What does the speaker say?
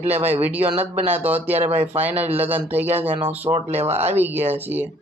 એટલે ભાઈ વિડીયો નથી બનાવતો. અત્યારે ભાઈ ફાઇનલી લગ્ન થઈ ગયા છે, એનો શોટ લેવા આવી ગયા છીએ.